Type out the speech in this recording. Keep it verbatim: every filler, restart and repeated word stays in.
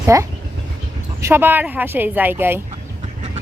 হ্যাঁ, সবার হাঁস এই জায়গায়।